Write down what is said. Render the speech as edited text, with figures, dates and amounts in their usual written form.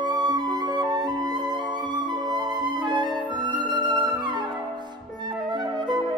(no speech)